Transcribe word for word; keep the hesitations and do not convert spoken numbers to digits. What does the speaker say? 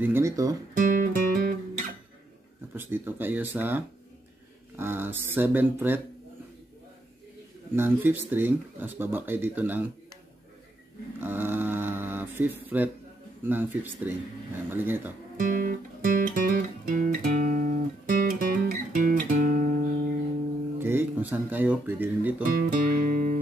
Din ganito. Tapos dito kayo sa uh, seventh fret ng fifth string. Tapos baba kayo dito ng uh, fifth fret ng fifth string. Ayan, balik ganito. Okay, kung saan kayo, pwede rin dito.